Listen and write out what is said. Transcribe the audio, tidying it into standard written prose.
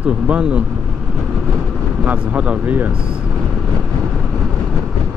Urbano nas rodovias.